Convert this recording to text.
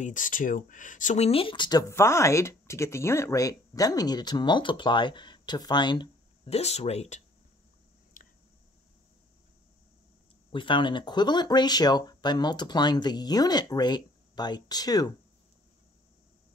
Leads to. So we needed to divide to get the unit rate, then we needed to multiply to find this rate. We found an equivalent ratio by multiplying the unit rate by 2.